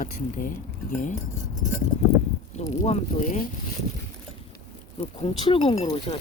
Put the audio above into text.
같은데 이게 또 우암도에 070으로 제가.